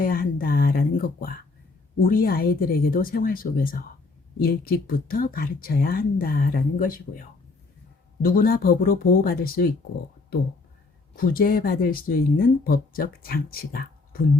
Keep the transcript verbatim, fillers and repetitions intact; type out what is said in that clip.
한다라는 것과 우리 아이들에게도 생활 속에서 일찍부터 가르쳐야 한다라는 것이고요. 누구나 법으로 보호받을 수 있고 또 구제받을 수 있는 법적 장치가 분명.